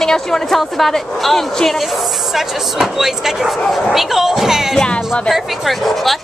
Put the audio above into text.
Anything else you want to tell us about it? Oh, he is such a sweet boy. He's got this big old head. Yeah, I love it. Perfect for lots.